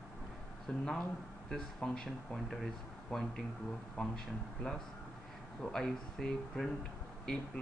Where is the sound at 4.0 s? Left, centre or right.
Left.